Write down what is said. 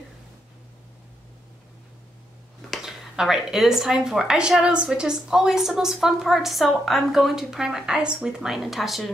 Alright, it is time for eyeshadows, which is always the most fun part, so I'm going to prime my eyes with my Natasha